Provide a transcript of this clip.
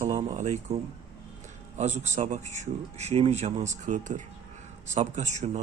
السلام علیکم۔ آزُک سبق چھُ شیٚیِمہِ جمٲژ خٲطرٕ۔ سبقس چھُ ناو۔